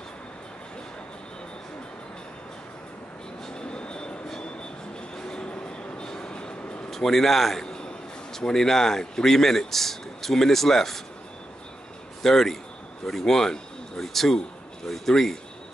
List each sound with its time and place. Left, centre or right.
3.4 s vehicle: left
5.5 s train: left
6.9 s a man's voice: centre
12.2 s a man's voice: centre